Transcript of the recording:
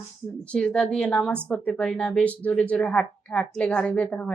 সিজদা দিয়ে নামাজ পড়তে পারি না, বেশ জোরে জোরে হাঁটলে ঘাড়ে ব্যথা হয়।